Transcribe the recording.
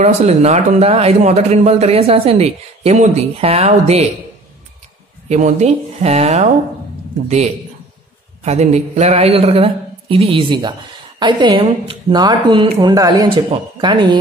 అవసరం లేదు. నాట్ ఉందా? అయితే మొదటి రెండు పదాలు తిరిగేసి రాసండి. ఏమవుద్ది? Have they. ఏమవుద్ది? Have they. అదండి, ఇలా రాయగలరు కదా, ఇది ఈజీగా. అయితే నాట్ ఉండాలి అని చెప్పాం, కానీ.